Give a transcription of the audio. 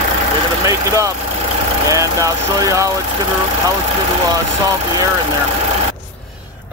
They're gonna make it up, and I'll show you how it's gonna solve the air in there.